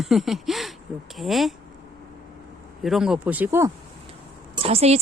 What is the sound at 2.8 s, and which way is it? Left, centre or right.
Speech, centre.